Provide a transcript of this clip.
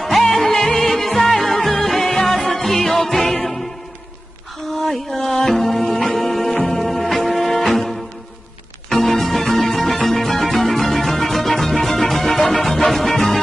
Ellerimiz ayrıldı ne yazık ki o bir hayal.